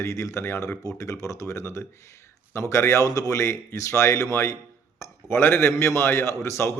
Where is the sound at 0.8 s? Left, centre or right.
Left.